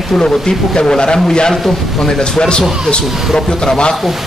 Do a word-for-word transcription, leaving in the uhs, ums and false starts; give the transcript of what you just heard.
Tu logotipo que volará muy alto con el esfuerzo de su propio trabajo.